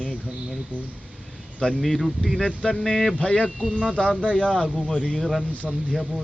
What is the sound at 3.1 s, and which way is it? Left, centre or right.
Speech, left.